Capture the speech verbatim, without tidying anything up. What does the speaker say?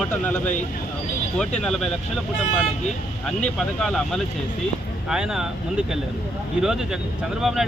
నూట నలభై కోటి నలభై లక్షల కుటుంబాలకి అన్ని పథకాలు అమలు చేసి ఆయన ముందుకెళ్లారు. ఈరోజు జగ చంద్రబాబు నాయుడు.